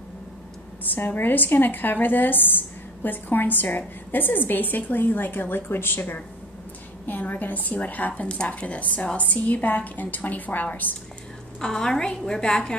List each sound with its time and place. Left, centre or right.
0.8 s speech: left
7.1 s speech: left
11.6 s a woman's voice: centre